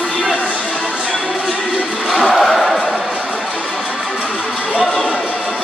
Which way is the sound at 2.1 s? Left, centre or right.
Centre.